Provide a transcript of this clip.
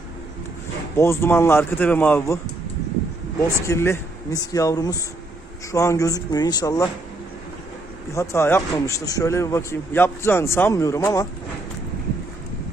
Boz dumanlı arka tepe mavi bu. Bozkirli miski yavrumuz şu an gözükmüyor. İnşallah bir hata yapmamıştır. Şöyle bir bakayım. Yapacağını sanmıyorum ama.